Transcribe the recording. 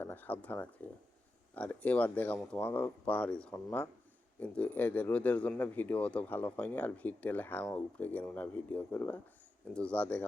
না, সাবধানে থেকে। আর এবার দেখাবো তোমাকে পাহাড়ি ঝর্ণা। কিন্তু এদের রোদের জন্য ভিডিও অত ভালো হয়নি, আর ভিড় টেলে হ্যাঁ উপরে গেল না ভিডিও করবে, কিন্তু যা দেখা।